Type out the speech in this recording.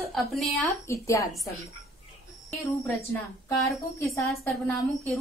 अपने आप इत्यादि शब्द। रूप रचना कारकों के साथ सर्वनामों के।